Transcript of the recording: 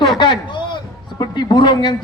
Kan seperti burung yang.